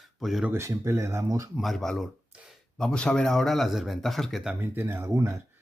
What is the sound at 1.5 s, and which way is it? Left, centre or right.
Speech, centre.